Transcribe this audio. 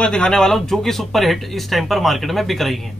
दिखाने वाला हूँ जो कि सुपर हिट इस टाइम पर मार्केट में बिक रही है।